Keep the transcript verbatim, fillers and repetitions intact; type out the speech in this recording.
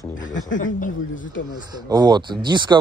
Не вылезу. Не вылезу, там и останусь. Вот, дисковый.